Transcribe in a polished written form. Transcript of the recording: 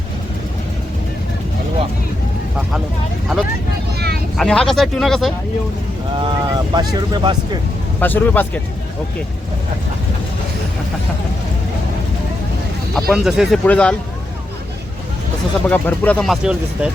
हलवा. हा, hello hello. आणि हा कसा आहे ट्युना, कसा आहे? 500 रुपये बास्केट. 500 रुपये बास्केट, ओके. आपण जसे जसे पुढे जाल तसं तसं बघा, भरपूर आता मासलेवाले दिसत आहेत.